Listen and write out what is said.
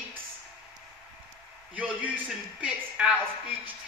You're using bits out of each.